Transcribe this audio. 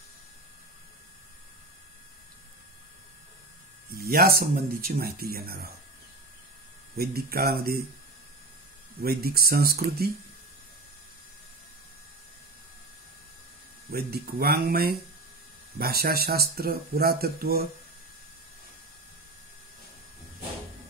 या संबंधीची माहिती घेणार आहोत. वैदिक काळामध्ये वैदिक संस्कृती, वैदिक वाङ्मय, भाषाशास्त्र, पुरातत्व.